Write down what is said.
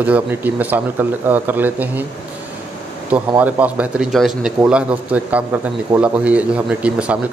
जो अपनी टीम में शामिल कर लेते हैं। तो हमारे पास बेहतरीन चॉइस निकोला है दोस्तों। एक काम करते हैं, निकोला को ही जो है अपनी टीम में शामिल।